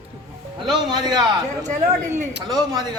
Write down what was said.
Hello Madiga. చలో Delhi. Hello Madiga.